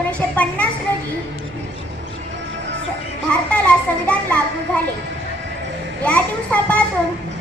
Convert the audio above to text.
1950 रोजी भारताला संविधान लागू झाले. या दिवसापासून.